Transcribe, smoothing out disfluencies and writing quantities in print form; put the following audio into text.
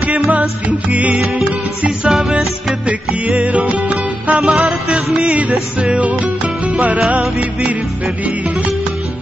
¿Qué más fingir si sabes que te quiero? Amarte es mi deseo para vivir feliz.